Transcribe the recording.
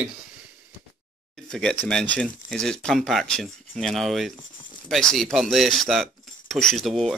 Forget to mention is its pump action. You know, basically you pump this, that pushes the water.